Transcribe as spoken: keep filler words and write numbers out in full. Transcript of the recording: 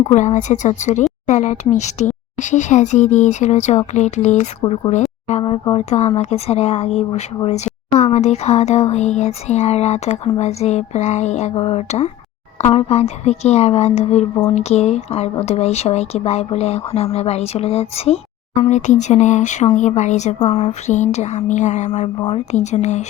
গুঁড়া মাছের চচ্চড়ি, স্যালাড, মিষ্টি। সে সাজিয়ে দিয়েছিল চকলেট, লেস, কুরকুরে। আমার বর তো আমাকে ছাড়া আগেই বসে পড়েছে। আমাদের খাওয়া দাওয়া হয়ে গেছে আর রাত এখন বাজে প্রায় এগারোটা। আমার বান্ধবীকে আর বান্ধবীর বোনকে আর ওদের বাড়ির সবাইকে বাই বলে এখন আমরা বাড়ি চলে যাচ্ছি। আমরা তিনজনে একসঙ্গে বাড়ি যাব, আমার ফ্রেন্ড, আমি আর আমার বর তিনজনে।